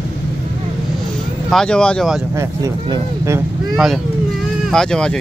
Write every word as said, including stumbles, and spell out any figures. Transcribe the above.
आ जाओ आ जाओ आ जाओ, है ले ले ले, आ जाओ आ जाओ आ जाओ।